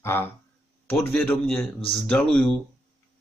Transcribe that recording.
A podvědomě vzdaluju.